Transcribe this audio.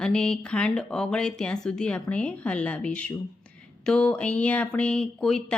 અને ખાંડ ઓગળે ત્યાં સુધી આપણે હલાવીશું. તો અહીંયા આપણે કોઈ